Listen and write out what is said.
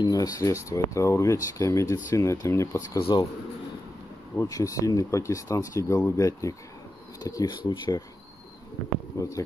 Средство. Это аюрведическая медицина, это мне подсказал очень сильный пакистанский голубятник. В таких случаях вот я.